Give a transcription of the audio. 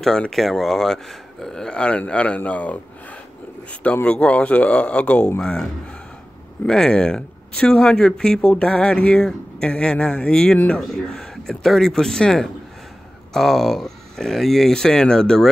Turn the camera off. I didn't stumble across a gold mine. Man, 200 people died here, and you know, 30%. You ain't saying the